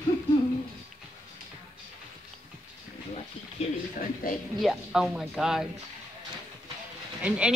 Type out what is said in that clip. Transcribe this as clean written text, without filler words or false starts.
Lucky kitties, aren't they? Yeah. Oh my God. And any.